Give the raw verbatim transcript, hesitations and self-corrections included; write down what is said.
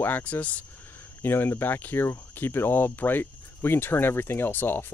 Axis, you know, in the back here, keep it all bright. We can turn everything else off.